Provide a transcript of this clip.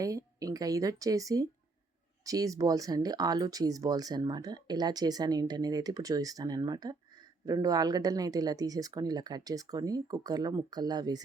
ఇంకా ఇది వచ్చేసి చీజ్ బాల్స్ అండి, ఆలు చీజ్ బాల్స్ అనమాట. ఎలా చేశాను ఏంటనేది అయితే ఇప్పుడు చూపిస్తాను అనమాట. 2 ఆలుగడ్డలను అయితే ఇలా తీసేసుకొని ఇలా కట్ చేసుకొని కుక్కర్లో ముక్కల్లా వేసి.